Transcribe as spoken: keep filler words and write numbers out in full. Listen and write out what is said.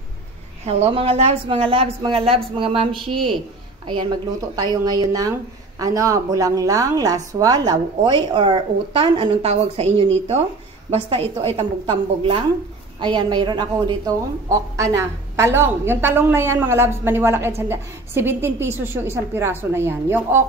Hello mga loves, mga loves, mga loves, mga mamshi. Ayan, magluto tayo ngayon ng ano, bulanglang, laswa, lawoy, or utan. Anong tawag sa inyo nito? Basta ito ay tambog-tambog lang. Ayan, mayroon ako ditong ok, ana, talong. Yung talong na yan, mga loves, maniwala kayo, seventeen pesos yung isang piraso na yan. Yung